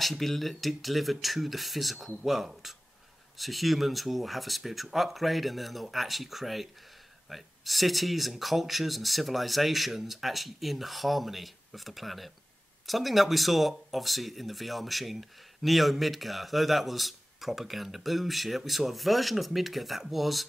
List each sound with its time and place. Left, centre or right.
0.0 s speech: centre